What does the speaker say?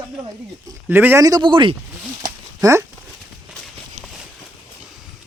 লেবে যায়নি তো পুকুরি? হ্যাঁ।